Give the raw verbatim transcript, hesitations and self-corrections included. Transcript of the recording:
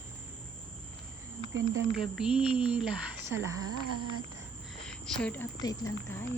Magandang gabi lah- sa lahat. Short update lang tayo.